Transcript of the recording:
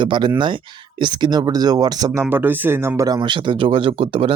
পারেন নাই, স্ক্রিনের উপরে যে হোয়াটসঅ্যাপ নাম্বার রয়েছে এই নাম্বারে আমার সাথে যোগাযোগ করতে পারেন।